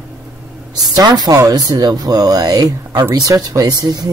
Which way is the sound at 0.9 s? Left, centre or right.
Right.